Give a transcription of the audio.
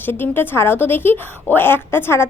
ডিমটা ছাড়াও তো দেখি ও একটা ছাড়া।